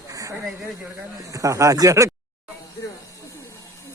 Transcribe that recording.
हाँ, जड़।